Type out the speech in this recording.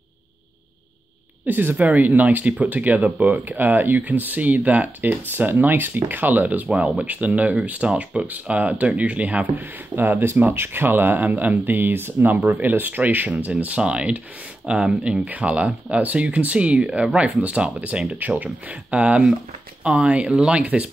This is a very nicely put together book. You can see that it's nicely coloured as well, which the No Starch books don't usually have this much colour and these number of illustrations inside in colour. So you can see right from the start that it's aimed at children. I like this